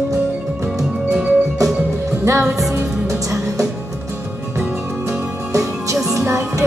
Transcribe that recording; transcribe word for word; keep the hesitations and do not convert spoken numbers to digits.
Now it's evening time, just like.